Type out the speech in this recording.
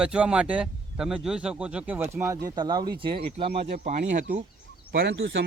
બચવા માટે તમે જોઈ શકો છો કે વચમાં જે તલાવડી છે એટલામાં જે પાણી હતું, પરંતુ.